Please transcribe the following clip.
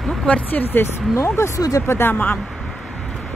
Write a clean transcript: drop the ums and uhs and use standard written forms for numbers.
Ну, квартир здесь много, судя по домам.